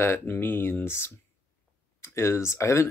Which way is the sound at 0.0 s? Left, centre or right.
Left.